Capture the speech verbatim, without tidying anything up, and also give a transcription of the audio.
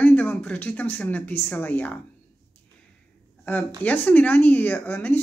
Želim da vam pročitam sam napisala ja. Ja sam i ranije, meni